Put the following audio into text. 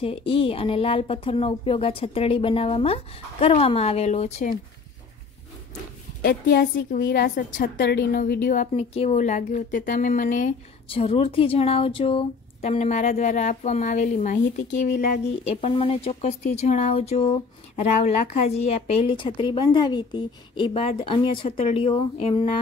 છે એ અને લાલ પથ્થરનો ઉપયોગ આ છતરડી બનાવવામાં કરવામાં આવેલો છે. ઐતિહાસિક વિરાસત છતરડીનો વિડીયો આપને કેવો લાગ્યો તે તમે મને જરૂરથી જણાવજો. તમને મારા દ્વારા આપવામાં આવેલી માહિતી કેવી લાગી એ પણ મને ચોક્કસથી જણાવજો. રાવ લાખાજીએ આ પહેલી છત્રી બંધાવી હતી, એ બાદ અન્ય છતરડીઓ એમના.